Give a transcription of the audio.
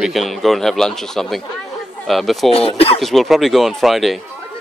We can go and have lunch or something before, because we'll probably go on Friday.